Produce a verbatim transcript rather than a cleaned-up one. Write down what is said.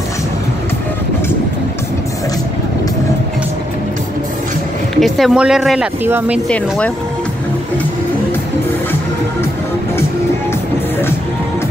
Este mall es relativamente nuevo.